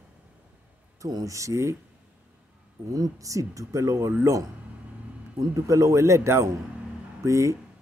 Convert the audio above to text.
Tóun ṣe, òun sì dúpẹ́ lọ́wọ́ Ọlọ́run, òun dúpẹ́ lọ́wọ́ ẹlẹ́dàá òun pé.